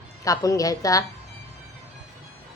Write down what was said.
कापून घ्यायचा.